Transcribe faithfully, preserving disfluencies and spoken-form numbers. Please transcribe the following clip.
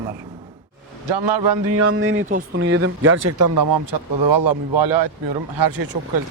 Canlar, ben dünyanın en iyi tostunu yedim. Gerçekten damağım çatladı. Vallahi mübalağa etmiyorum. Her şey çok kaliteli.